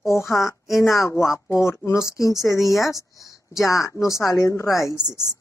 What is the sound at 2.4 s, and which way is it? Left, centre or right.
Speech, left.